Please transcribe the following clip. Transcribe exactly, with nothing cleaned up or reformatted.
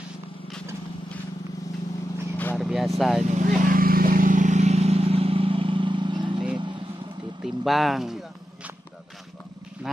Luar biasa ini. Nah, ini ditimbang.